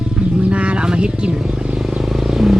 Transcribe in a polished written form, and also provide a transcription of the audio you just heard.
มื้อหน้าเราเอามาเฮ็ดกิน